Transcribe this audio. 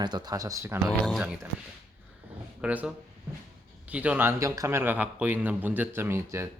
5시간으로 연장이 됩니다. 그래서 기존 안경 카메라가 갖고 있는 문제점이 이제